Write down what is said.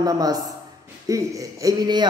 Anlamaz. Evine.